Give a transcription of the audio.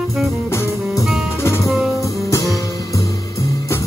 (no speech)